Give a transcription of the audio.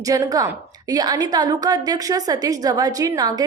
जनगाम आणि तालुका अध्यक्ष सतीश जवाजी.